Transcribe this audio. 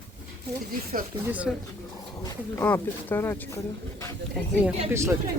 50. 50. А, півторачка, да? Ні, пішли.